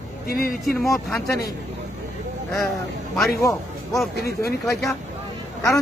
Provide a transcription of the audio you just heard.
Tini chini mo thansani marigo borok tini join khlaikha. Karon.